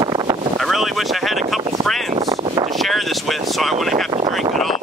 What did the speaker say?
I really wish I had a couple friends to share this with so I wouldn't have to drink at all.